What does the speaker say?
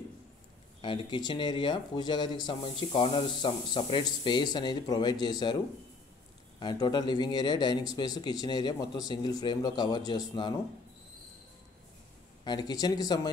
And kitchen area, పూజా గదికి సంబంధించి corner separate space అనేది ప్రొవైడ్ చేశారు. And total living area, dining space, kitchen area మొత్తం సింగిల్ ఫ్రేమ్లో కవర్ చేస్తున్నాను. అండ్ కిచెన్కి సంబంధించి.